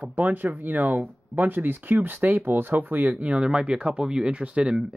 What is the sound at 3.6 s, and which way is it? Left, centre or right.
Speech, right.